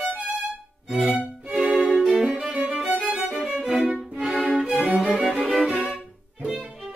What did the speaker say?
(no speech)